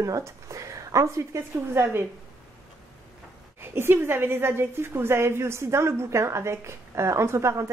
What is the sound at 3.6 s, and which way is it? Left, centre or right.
A woman's voice, right.